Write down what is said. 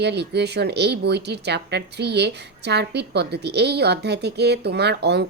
Equation এই বইটির chapter 3 এ চারপিট পদ্ধতি, এই অধ্যায় থেকে তোমার অঙ্ক।